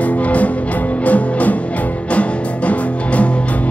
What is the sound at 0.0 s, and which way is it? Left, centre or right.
Music, left.